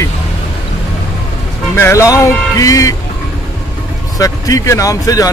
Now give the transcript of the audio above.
महिलाओं की शक्ति के नाम से जानी।